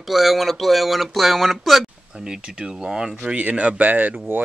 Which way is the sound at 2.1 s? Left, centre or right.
Centre.